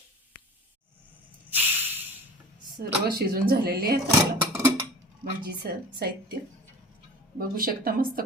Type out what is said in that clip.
सर्व शिजून झालेले आहेत आपलं भाजीचं साहित्य. बघू शकता, मस्त.